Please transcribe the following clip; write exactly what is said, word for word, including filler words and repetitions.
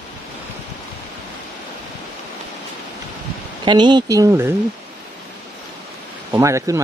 แค่นี้จริงหรือ ผมอาจจะขึ้นมา